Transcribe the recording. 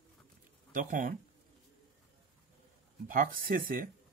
তখন ভাগশেষে।